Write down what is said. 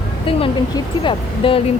ซึ่งมันเป็นคลิปที่แบบเดินริม